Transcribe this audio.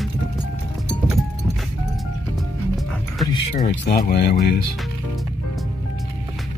I'm pretty sure it's that way a ways.